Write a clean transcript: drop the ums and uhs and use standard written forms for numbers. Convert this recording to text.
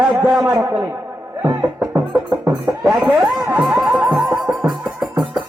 ಜಳ ಮಾಡಿ ಹಾಕಲಿ. ಯಾಕೆ?